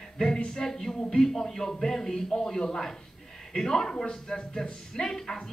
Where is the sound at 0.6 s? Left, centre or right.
Centre.